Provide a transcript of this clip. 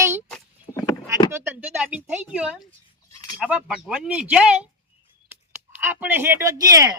આજ તો ધંધો દાબીને થઈ ગયો એમ. હવે ભગવાનની જય, આપણે હેડો ગે.